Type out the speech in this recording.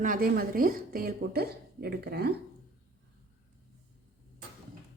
நான் அதே மாதிரி தையல் போட்டு எடுக்கிறேன்.